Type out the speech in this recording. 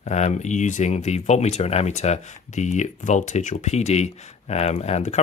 using the voltmeter and ammeter, the voltage or PD and the current.